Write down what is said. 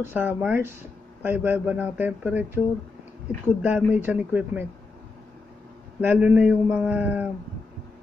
Sa Mars, paiba-iba ng temperature, it could damage an equipment. Lalo na yung mga